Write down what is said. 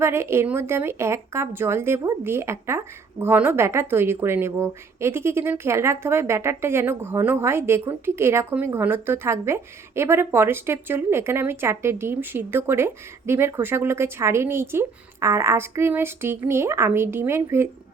এবারে এর মধ্যে আমি 1 কাপ জল দেব, দিয়ে একটা ঘন ব্যাটার তৈরি করে নেব। এদিকে কিন্তু খেয়াল রাখতে হবে ব্যাটারটা যেন ঘন হয়। দেখুন ঠিক এরকমই ঘনত্ব থাকবে। এবারে পরের স্টেপ চলুন। এখানে আমি 4টে ডিম সিদ্ধ করে ডিমের খোসাগুলোকে ছাড়িয়ে নিয়েছি। আর আইসক্রিমের স্টিক নিয়ে আমি ডিমের